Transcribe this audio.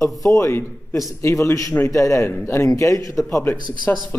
avoid this evolutionary dead end and engage with the public successfully.